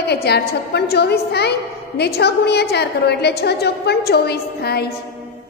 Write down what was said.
કે 4 છક પણ 24 થાય ને 6 ગુણ્યા 4 કરો એટલે 6 ચોક પણ 24 થાય છે.